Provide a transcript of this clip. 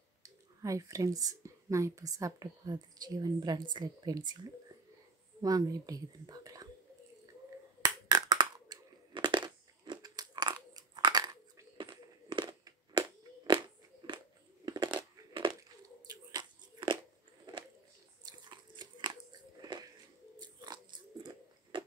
Hi friends, நான் இப்போ சாப்பிட போகிறது ஜீவன் brand slate pencil. வாங்க எப்படி இருக்குதுன்னு பார்க்கலாம்.